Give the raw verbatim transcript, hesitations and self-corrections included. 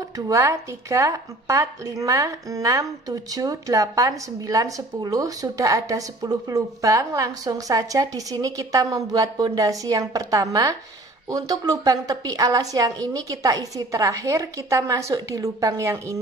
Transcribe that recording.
dua, tiga, empat, lima, enam, tujuh, delapan, sembilan, sepuluh. Sudah ada sepuluh lubang. Langsung saja di sini kita membuat pondasi yang pertama. Untuk lubang tepi alas yang ini kita isi terakhir, kita masuk di lubang yang ini.